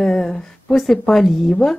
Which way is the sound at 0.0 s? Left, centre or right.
Centre.